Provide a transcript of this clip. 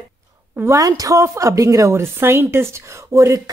want half அப்படிங்கிற ஒரு scientist ஒரு